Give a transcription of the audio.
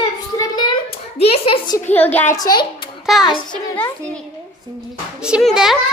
Öpüştürebilirim diye ses çıkıyor gerçek. Tamam, şimdi.